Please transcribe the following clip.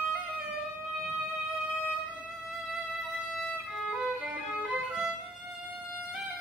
(no speech)